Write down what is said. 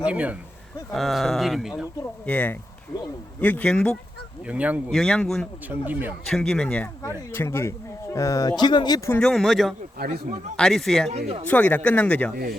청기면 청길입니다. 예. 여기 경북 영양군 영양군 청기면. 청기면 예. 청기리. 지금 이 품종은 뭐죠? 아리수입니다. 아리수예. 수확이 다 끝난 거죠? 예.